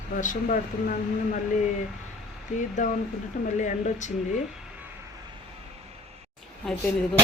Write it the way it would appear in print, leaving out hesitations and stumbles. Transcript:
వర్షం పడుతుంది అంటుంది, మళ్ళీ తీద్దాం అనుకుంటుంటే మళ్ళీ ఎండ వచ్చింది. అయిపోయింది. ఇదిగో.